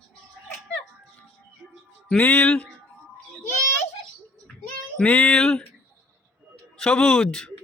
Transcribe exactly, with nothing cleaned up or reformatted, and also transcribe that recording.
নীল, নীল, সবুজ।